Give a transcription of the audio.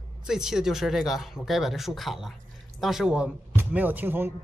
最气的就是这个，我该把这树砍了。当时我没有听从。